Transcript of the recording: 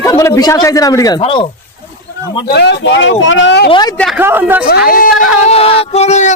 বলে বিশাল সাইজের আমেরিকান। ওই দেখো বন্ধুরা, সাইজ দেখো।